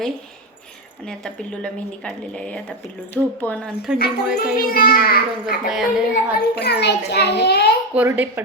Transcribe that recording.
आणि आता पिल्लूला मेहंदी काढलेली आहे. आता पिल्लू झोपण आणि थंडीमुळे काही एवढी मेहंदी रंगत नाही आणि हात पण हे झालेले आहे, कोरडे.